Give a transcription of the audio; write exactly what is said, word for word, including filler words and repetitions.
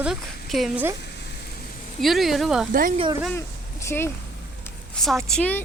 Köyümüze. Yürü yürü bak. Ben gördüm şey saçı.